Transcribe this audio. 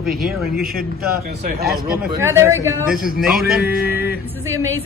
Over here, and you should ask him a few Yeah, there we go. This is Nathan. Howdy. This is the amazing.